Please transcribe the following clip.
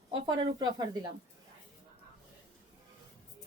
অফারের উপর অফার দিলাম।